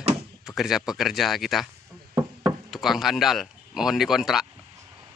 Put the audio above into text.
Pekerja-pekerja kita, tukang handal, mohon dikontrak.